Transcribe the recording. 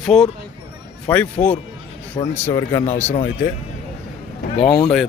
454. Friends, ఎవరికన్నా అవసరం అయితే బాగుండే.